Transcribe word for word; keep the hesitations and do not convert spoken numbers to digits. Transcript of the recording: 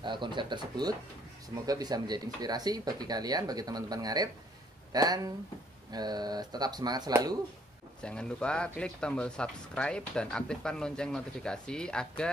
Konsep tersebut. Semoga bisa menjadi inspirasi bagi kalian, bagi teman-teman ngarit, dan eh, tetap semangat selalu. Jangan lupa klik tombol subscribe dan aktifkan lonceng notifikasi agar